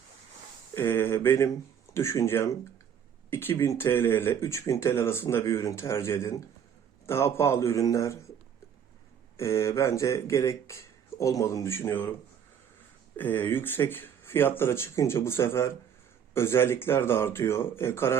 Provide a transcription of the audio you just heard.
Benim düşüncem 2000 TL ile 3000 TL arasında bir ürün tercih edin. Daha pahalı ürünler bence gerek olmadığını düşünüyorum. Yüksek fiyatlara çıkınca bu sefer özellikler de artıyor. Karar